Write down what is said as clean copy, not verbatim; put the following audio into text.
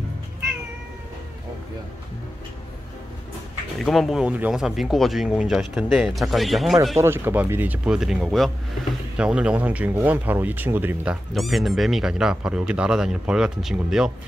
미안. 이것만 보면 오늘 영상 민꼬가 주인공인지 아실 텐데 잠깐 이제 항마력 떨어질까봐 미리 이제 보여드린 거고요. 자, 오늘 영상 주인공은 바로 이 친구들입니다. 옆에 있는 매미가 아니라 바로 여기 날아다니는 벌 같은 친구인데요.